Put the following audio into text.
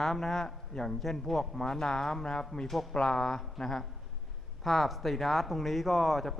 ำนะฮะอย่างเช่นพวกม้าน้ำนะครับ มีพวกปลานะฮะ ภาพ street art ตรงนี้ก็จะ